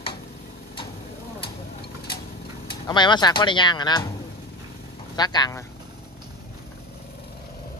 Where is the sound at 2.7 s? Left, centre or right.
Centre.